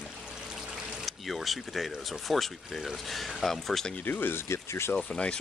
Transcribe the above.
your sweet potatoes, or 4 sweet potatoes. First thing you do is get yourself a nice